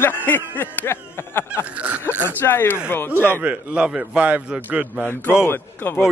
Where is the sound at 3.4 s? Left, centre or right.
Centre.